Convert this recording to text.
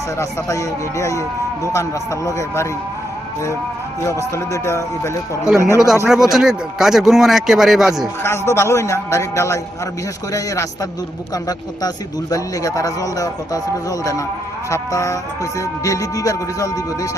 রাস্তাটা ইয়ে গেটে আইয়ে দোকান রাস্তার লগে বাড়ি, এই অবস্থা হলে এটা এই বেলে। তাহলে মূলত আপনারা বলছেন যে কাজের গুণমান একেবারে বাজে। কাজ তো ভালোই না, ডাইরেক্ট ডালাই। আর বিশেষ করে এই রাস্তার দুর্ভোগ আমরা করতে আছি, ধুলবালি লেগে তারা জল দেওয়ার কথা ছিল, জল দেয় না। সপ্তাহ কইছে ডেলি দুইবার করে জল দিব।